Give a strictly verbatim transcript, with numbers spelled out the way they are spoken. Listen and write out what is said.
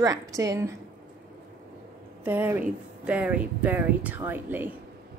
Wrapped in very, very, very tightly.